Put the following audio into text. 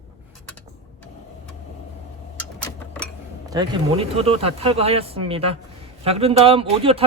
자, 이렇게 모니터도 다 탈거하였습니다. 자, 그런 다음 오디오.